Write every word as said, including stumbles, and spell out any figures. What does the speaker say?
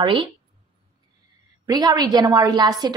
ရေ။ ဘရိခရီဇန်နဝါရီလဆယ့်တစ်